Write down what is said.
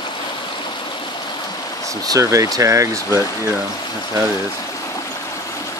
Some survey tags, but you know, that's how it is.